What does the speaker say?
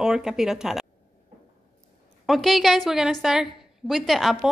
or capirotada. Okay guys, we're gonna start with the apple.